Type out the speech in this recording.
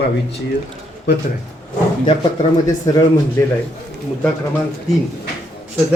22ची पत्र आहे. त्या पत्रामध्ये सरळ म्हणलेलं आहे, मुद्दा क्रमांक 3, सदर.